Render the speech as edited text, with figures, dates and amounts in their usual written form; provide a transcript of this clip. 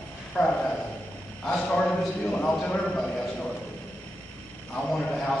Privatize it. I started this deal, and I'll tell everybody I started it. I wanted a house.